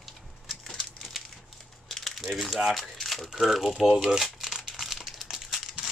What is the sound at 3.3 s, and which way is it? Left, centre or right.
Speech, centre.